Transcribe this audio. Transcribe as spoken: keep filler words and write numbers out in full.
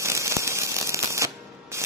(no speech)